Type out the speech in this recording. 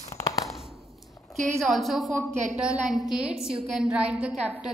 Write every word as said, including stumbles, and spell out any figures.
K is also for kettle and Kates. You can write the capital.